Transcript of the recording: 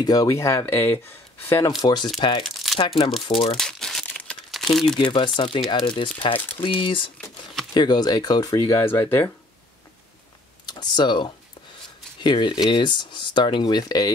We go. We have a Phantom Forces pack, pack number 4. Can you give us something out of this pack, please? Here goes a code for you guys right there. So here it is, starting with a